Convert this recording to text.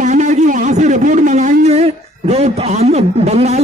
आना कि वहां से रिपोर्ट मंगाएंगे जो बंगाल।